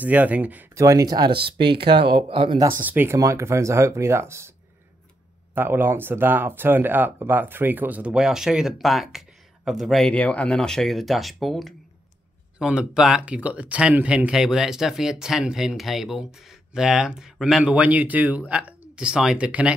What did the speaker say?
This is the other thing. Do I need to add a speaker? Or, I mean, that's a speaker microphone, so hopefully that will answer that. I've turned it up about 3/4 of the way. I'll show you the back of the radio and then I'll show you the dashboard. So on the back, you've got the 10-pin cable there. It's definitely a 10-pin cable there. Remember, when you do decide the